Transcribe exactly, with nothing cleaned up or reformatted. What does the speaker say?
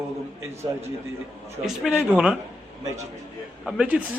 Oğlum eczacıydı. Şu anda İsmi neydi onun? Mecit. Ha, Mecit sizin.